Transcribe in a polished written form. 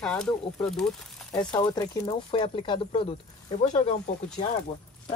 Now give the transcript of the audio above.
O produto, essa outra aqui não foi aplicado o produto. Eu vou jogar um pouco de água.